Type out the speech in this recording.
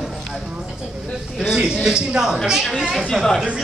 $15. $15.